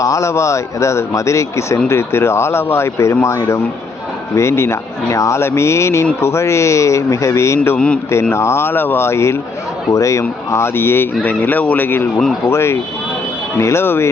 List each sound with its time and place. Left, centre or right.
0.0 s speech: left